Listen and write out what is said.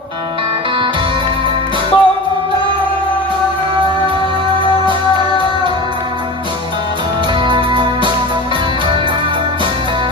Bongga!